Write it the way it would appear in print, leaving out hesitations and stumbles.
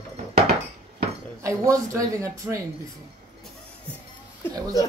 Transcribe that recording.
I was driving a train before. I was a